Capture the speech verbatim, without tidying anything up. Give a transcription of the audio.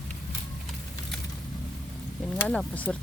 Yun nga lang, paswerte.